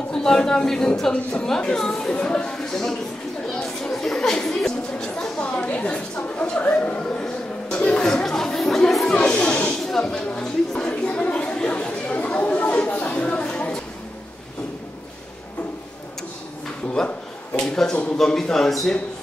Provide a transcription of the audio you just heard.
Okullardan birinin tanıtımı. Var. O birkaç okuldan bir tanesi.